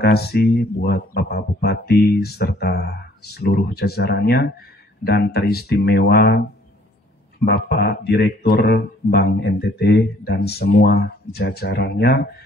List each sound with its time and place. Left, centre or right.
0.0 s speech: left
7.4 s speech: left